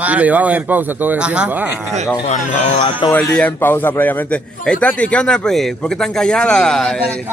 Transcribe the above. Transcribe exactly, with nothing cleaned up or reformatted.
Y lo llevabas en pausa todo el tiempo. Ah, cómo no, todo el día en pausa prácticamente. Hey, Tati, ¿qué onda, pues? ¿Por qué tan callada?